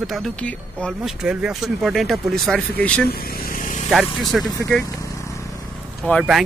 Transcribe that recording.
बता दूं कि ऑलमोस्ट 12 या फिर इम्पोर्टेंट है police verification, character certificate और बैंक।